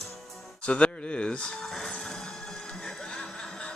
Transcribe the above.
So there it is.